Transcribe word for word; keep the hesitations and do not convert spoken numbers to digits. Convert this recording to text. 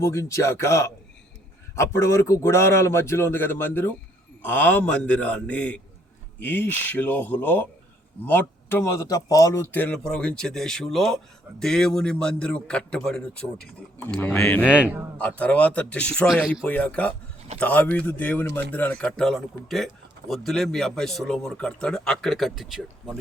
ముగించాక అప్పటి వరకు గుడారాల మధ్యలో ఉంది కదా మందిరం, ఆ మందిరాన్ని ఈ షిలోహులో మొట్టమొదట పాలు తేనెలు ప్రవహించే దేశంలో దేవుని మందిరం కట్టబడిన చోటు ఇది. ఆ తర్వాత డిస్ట్రాయ్ అయిపోయాక దావీదు దేవుని మందిరాన్ని కట్టాలనుకుంటే వద్దులే, మీ అబ్బాయి సొలొమోను కడతాడు, అక్కడ కట్టించాడు. మన.